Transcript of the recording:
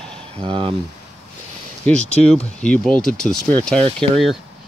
Here's a tube you bolted to the spare tire carrier.